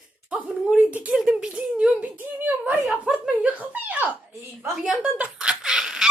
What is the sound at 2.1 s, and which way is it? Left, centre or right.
Speech, right.